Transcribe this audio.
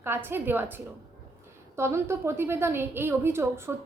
কাছে দেওয়া ছিল। তদন্ত প্রতিবেদনে এই অভিযোগ সত্য।